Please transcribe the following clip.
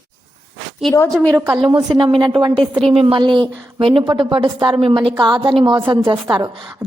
ఈరోజు మీరు కళ్ళు మూసి నమ్మినటువంటి స్త్రీ మిమ్మల్ని వెన్నుపోటు పడుస్తారు, మిమ్మల్ని కాదని మోసం చేస్తారు.